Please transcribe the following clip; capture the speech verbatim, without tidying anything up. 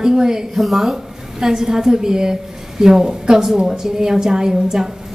因为很忙，但是他特别有告诉我今天要加油这样。